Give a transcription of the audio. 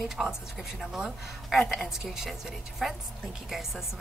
Page, all subscription down below, or at the end screen, share this video to your friends. Thank you guys so much.